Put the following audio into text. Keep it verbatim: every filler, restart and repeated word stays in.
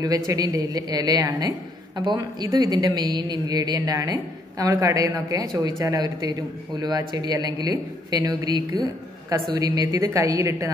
ഉലുവച്ചെടീന്റെ ഇലയാണ്. അപ്പം ഇതും ഇതിന്റെ മെയിൻ ഇൻഗ്രീഡിയന്റ് ആണ്. നമ്മൾ കടയിൽ നിന്നൊക്കെ ചോദിച്ചാൽ അവർ തരും ഉലുവ ചെടി അല്ലെങ്കിൽ ഫെനുഗ്രീക്ക്, കസൂരി മേത്തി. ഇത് കയ്യിലിട്ട്.